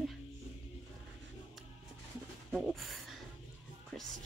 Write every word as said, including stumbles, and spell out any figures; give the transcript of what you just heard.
Wolf, Christian.